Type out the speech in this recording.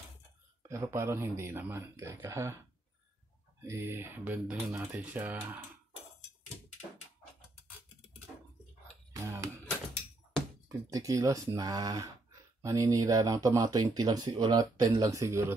Pero parang hindi naman. Teka ha. I-bend natin siya. Yan. 50 kilos na. Maninira lang ito. Mga 20 lang, wala 10 lang siguro.